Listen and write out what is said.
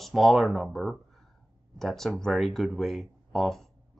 Smaller number. That's a very good way of